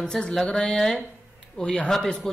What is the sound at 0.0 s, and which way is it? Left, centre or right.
Speech, centre.